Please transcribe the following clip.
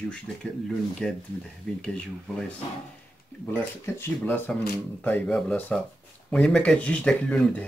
كيجيوش داك اللون مقاد مذهبين، كيجيو بلايص بلاصة، كتجي بلاصة مطايبه، بلاصة المهم ما كتجيش داك اللون مذهب.